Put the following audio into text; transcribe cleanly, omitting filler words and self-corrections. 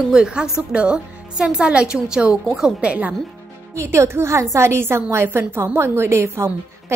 Người khác giúp đỡ, xem ra là Trung Châu cũng không tệ lắm. Nhị tiểu thư Hàn gia đi ra ngoài phân phó mọi người đề phòng.